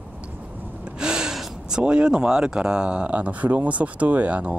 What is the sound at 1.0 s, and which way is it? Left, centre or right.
Speech, centre.